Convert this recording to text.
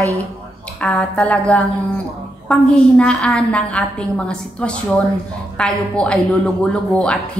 Talagang panghihinaan ng ating mga sitwasyon, tayo po ay lulugo-lugo at